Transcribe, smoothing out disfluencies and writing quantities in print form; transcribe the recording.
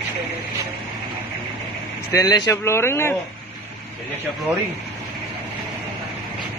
Stainless ya flooring na. Oo. Stainless ya flooring.